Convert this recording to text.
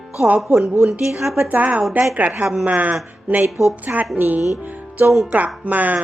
ขอผลบุญที่ข้าพเจ้าได้กระทำมาในภพชาตินี้ จงกลับมา